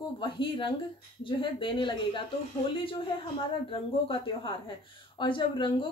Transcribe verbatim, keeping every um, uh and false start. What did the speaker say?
वही रंग जो है देने लगेगा। तो होली जो है हमारा रंगों का त्योहार है और जब रंगों।